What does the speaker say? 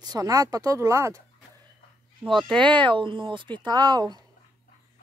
Ar-condicionado para todo lado. No hotel, no hospital.